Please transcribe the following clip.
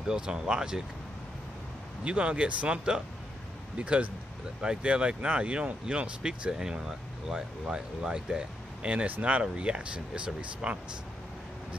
Built on logic, you're gonna get slumped up because like they're like, nah, you don't speak to anyone like that. And it's not a reaction, it's a response.